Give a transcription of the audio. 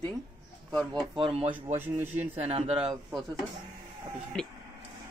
Thing for washing machines and other processes.